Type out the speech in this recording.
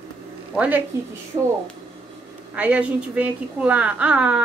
Olha aqui que show. Aí a gente vem aqui com lá. Ah,